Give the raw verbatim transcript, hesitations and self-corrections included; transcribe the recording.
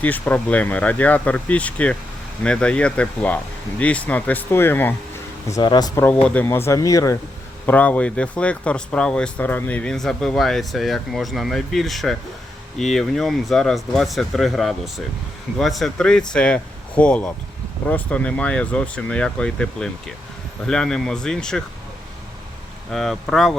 Ті ж проблеми. Радіатор пічки не дає тепла. Дійсно тестуємо. Зараз проводимо заміри. Правий дефлектор з правої сторони, він забивається як можна найбільше. І в ньому зараз двадцять три градуси. двадцять три — це холод. Просто немає зовсім ніякої теплинки. Глянемо з інших. Е, Правий.